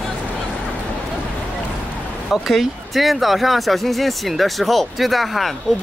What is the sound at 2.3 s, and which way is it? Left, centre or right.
Speech, centre.